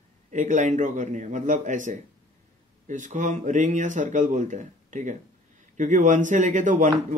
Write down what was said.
एक line draw करनी है, मतलब ऐसे। इसको हम रिंग या सर्कल बोलते हैं, ठीक है, क्योंकि 1 से लेके तो